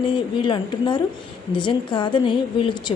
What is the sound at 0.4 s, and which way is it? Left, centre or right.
A woman's voice, centre.